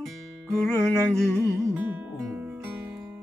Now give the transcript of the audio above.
Kurenangi.